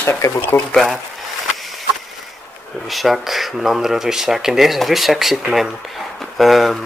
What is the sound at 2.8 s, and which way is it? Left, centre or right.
Speech, centre.